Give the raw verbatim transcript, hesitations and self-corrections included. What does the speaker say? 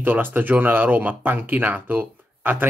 La stagione alla Roma panchinato a